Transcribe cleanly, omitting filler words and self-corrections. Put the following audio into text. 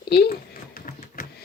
І.